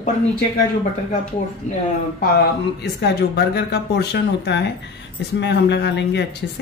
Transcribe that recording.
ऊपर नीचे का जो बटर का इसका जो बर्गर का पोर्शन होता है, इसमें हम लगा लेंगे अच्छे से।